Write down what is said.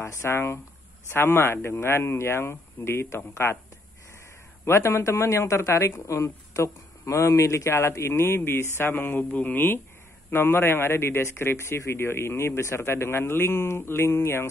Pasang sama dengan yang di tongkat. Buat teman-teman yang tertarik untuk memiliki alat ini bisa menghubungi nomor yang ada di deskripsi video ini beserta dengan link-link yang